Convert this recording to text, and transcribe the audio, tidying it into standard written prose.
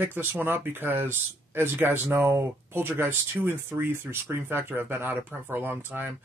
Pick this one up because, as you guys know, Poltergeist 2 and 3 through Scream Factory have been out of print for a long time.